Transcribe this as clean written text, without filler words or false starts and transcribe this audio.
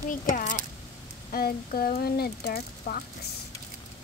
We got a glow-in-the-dark box.